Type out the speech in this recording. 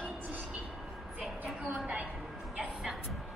知識、接客応対、安さ。